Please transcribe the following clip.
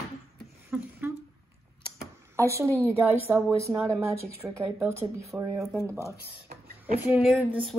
Actually, you guys, that was not a magic trick. I built it before I opened the box. If you knew this.